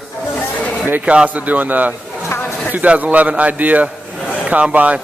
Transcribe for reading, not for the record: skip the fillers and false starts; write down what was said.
Nate Costa doing the 2011 IDEA Combine.